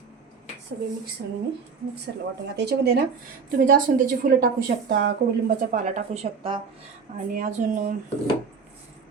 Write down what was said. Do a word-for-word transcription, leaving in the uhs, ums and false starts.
सगळे मिक्सर मी मिक्सरला वाटून. आता याच्यामध्ये ना तुम्ही जास्वंदाची फुलं टाकू शकता, कडुलिंबाचा पाला टाकू शकता आणि अजून.